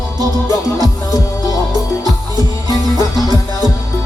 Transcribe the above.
ร่องลำเนา ผักนี้ผักกระเดา